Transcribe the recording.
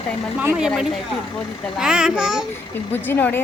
ಟೈಮಲ್ಲಿ ಇರ್ಬೋದಿತ್ತಲ್ಲ ಅಂತ ಹೇಳಿ. ಈಗ ಬುಜ್ಜಿ ನೋಡಿ.